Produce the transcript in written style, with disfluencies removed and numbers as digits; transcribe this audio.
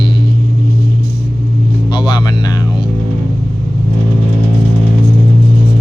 เพราะว่ามันหนาว